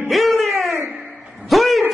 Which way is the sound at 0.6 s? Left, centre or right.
Right.